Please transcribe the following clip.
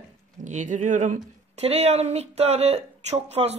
yediriyorum. Tereyağının miktarı çok fazla.